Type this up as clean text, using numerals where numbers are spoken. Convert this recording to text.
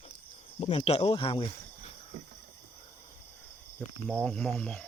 บ่แม่นจ่อยโอ้หามเลย มองมองมอง